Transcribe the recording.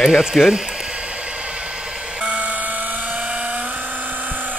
That's good.